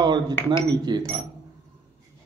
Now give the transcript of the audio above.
और जितना नीचे था।